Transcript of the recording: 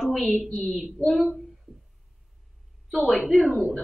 注意以翁作为韵母的。